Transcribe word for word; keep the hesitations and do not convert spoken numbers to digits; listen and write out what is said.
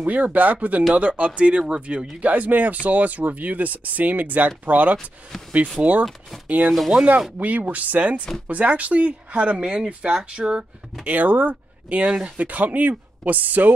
We are back with another updated review. You guys may have saw us review this same exact product before, and the one that we were sent was actually had a manufacturer error, and the company was so